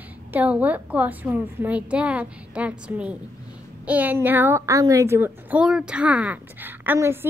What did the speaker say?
The lip gloss one with my dad, that's me. And now I'm going to do it 4 times. I'm going to see.